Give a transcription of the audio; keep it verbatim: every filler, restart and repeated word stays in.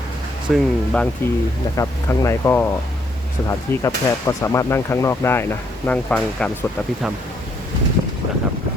ซึ่งบางทีนะครับข้างในก็สถานที่คับแคบก็สามารถนั่งข้างนอกได้นะนั่งฟังการสวดอภิธรรม นะครับ